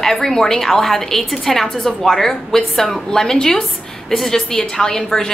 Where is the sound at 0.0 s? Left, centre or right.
Centre.